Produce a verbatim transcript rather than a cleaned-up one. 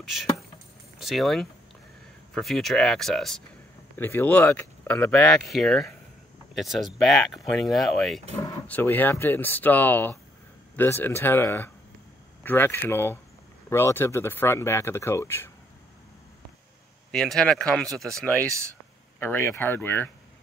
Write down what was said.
Ceiling for future access. And if you look on the back here, it says back pointing that way. So we have to install this antenna directional relative to the front and back of the coach. The antenna comes with this nice array of hardware.